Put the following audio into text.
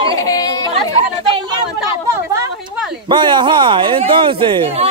Vaya, ajá, entonces.